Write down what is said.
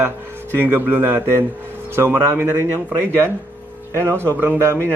Singa Blue natin. So marami na rin yung fry dyan. Ayan o, sobrang dami na.